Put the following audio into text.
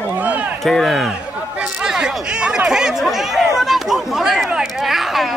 Kaden.